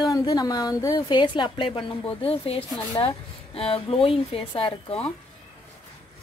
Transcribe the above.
இது வந்து நம்ம வந்து ஃபேஸில் அப்ளை பண்ணும்போது ஃபேஸ் நல்லா க்ளோயிங் ஃபேஸாக இருக்கும்.